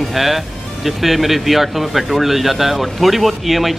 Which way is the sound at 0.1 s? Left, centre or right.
Centre.